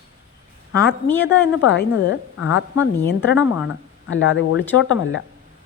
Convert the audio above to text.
ആത്മീയത എന്ന് പറയുന്നത് ആത്മനിയന്ത്രണമാണ്, അല്ലാതെ ഒളിച്ചോട്ടമല്ല.